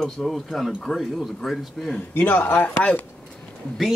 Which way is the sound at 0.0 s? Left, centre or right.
Centre.